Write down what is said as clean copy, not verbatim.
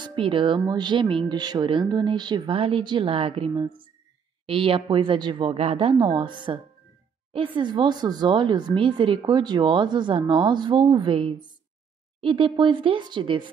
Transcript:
Suspiramos, gemendo e chorando neste vale de lágrimas. Eia, pois, advogada nossa, esses vossos olhos misericordiosos a nós volveis. E depois deste